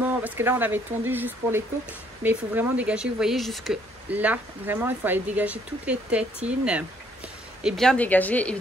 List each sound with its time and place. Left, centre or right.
0.0 s speech: centre
7.6 s speech: centre